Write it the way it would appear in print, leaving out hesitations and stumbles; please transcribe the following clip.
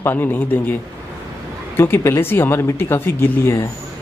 पानी नहीं देंगे, क्योंकि पहले से ही हमारी मिट्टी काफ़ी गीली है।